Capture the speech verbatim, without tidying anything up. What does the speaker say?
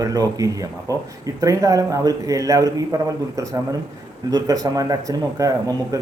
Lock ചെയ്യാം. അപ്പോൾ ഇത്രയും കാലം അവർക്ക് എല്ലാവർക്കും ഈ പറഞ്ഞ പോലെ ദുൽഖർ സൽമാനും ദുൽഖർ സൽമാന്റെ അച്ഛനും ഒക്കെ മമ്മൂക്ക.